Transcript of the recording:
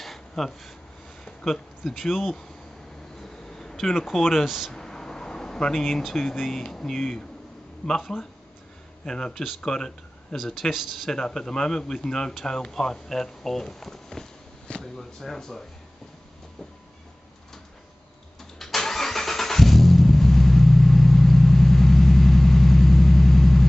I've got the dual 2 1/4 running into the new muffler, and I've just got it as a test set up at the moment with no tailpipe at all. See what it sounds like.